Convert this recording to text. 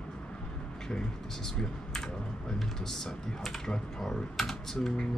Okay, this is weird. I need to set the hard drive priority to.